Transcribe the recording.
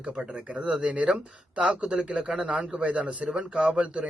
அதே நேரம் தாக்குதலுக்கு இலக்கான 4 வயதான சிறுவன் காவல்துறை.